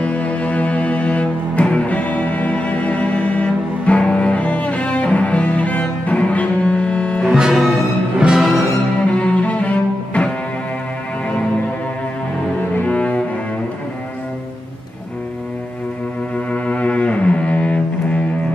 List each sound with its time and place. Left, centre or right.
0.0 s music: left
7.2 s music: centre
9.0 s cello: left
12.8 s cello: left
16.5 s cello: left